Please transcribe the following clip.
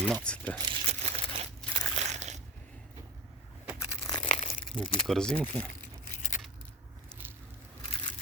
17. Які корзинки.